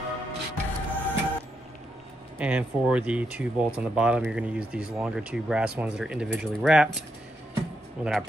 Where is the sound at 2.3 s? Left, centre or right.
Centre.